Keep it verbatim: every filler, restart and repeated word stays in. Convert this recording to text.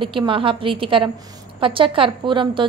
మహాప్రీతికరం. పచ్చ కర్పూరంతో.